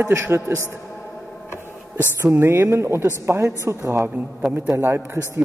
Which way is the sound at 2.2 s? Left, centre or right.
Right.